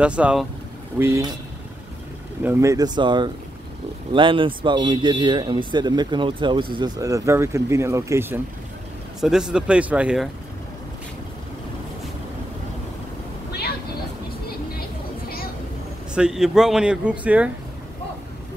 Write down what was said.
That's how we make this our landing spot when we get here, and we stay at the Micklin Hotel, which is just at a very convenient location. So this is the place right here. So you brought one of your groups here?